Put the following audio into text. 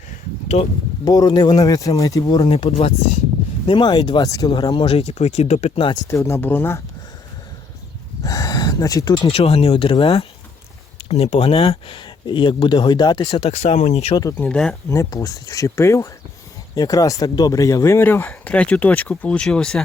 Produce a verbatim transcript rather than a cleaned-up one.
То борони вона витримає, ті борони по двадцять. Не мають двадцять кілограмів, може які по які до п'ятнадцяти одна борона. Значить, тут нічого не одірве, не погне. Як буде гойдатися так само, нічого тут ніде не пустить. Вчепив. Якраз так добре я виміряв, третю точку вийшло.